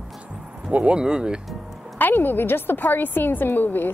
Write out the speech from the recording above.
What movie? Any movie, just the party scenes in movies.